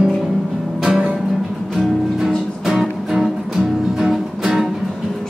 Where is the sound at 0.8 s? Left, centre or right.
Centre.